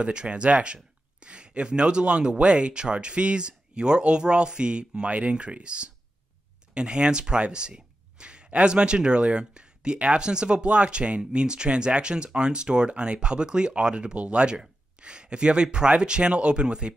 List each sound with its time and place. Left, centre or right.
0.0 s speech: right